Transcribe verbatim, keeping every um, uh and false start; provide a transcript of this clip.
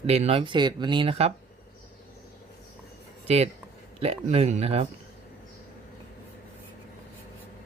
เด่นน้อยพิเศษวันนี้นะครับ เจ็ดและหนึ่งนะครับ